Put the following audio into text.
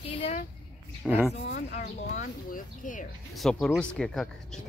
Газон our lawn with care. So по-русски как читается?